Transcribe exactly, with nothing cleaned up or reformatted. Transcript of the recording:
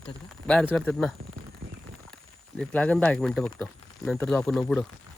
बाहेरच करतात ना. एक लागन दहा एक मिनटं फक्त, नंतर जाऊ आपण पुढं.